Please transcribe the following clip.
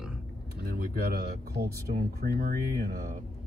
And then we've got a Cold Stone Creamery and a